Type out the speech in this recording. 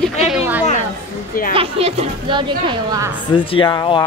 可以玩了。 3月的时候就可以玩。十家哇。